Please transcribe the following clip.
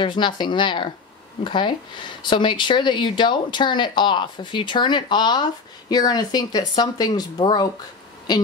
There's nothing there. Okay, so make sure that you don't turn it off. If you turn it off, you're going to think that something's broke in